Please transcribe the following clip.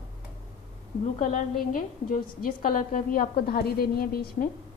Blue colour लेंगे, जो जिस कलर का भी आपको धारी देनी है बीच में।